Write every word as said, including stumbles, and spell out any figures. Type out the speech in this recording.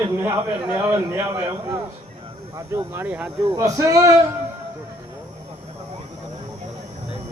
ને આવે ને આવે ને આવે એમ બોલું છું. હાચું મારી હાચું. પછી.